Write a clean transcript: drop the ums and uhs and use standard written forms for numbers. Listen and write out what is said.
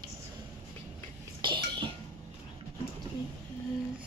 Okay.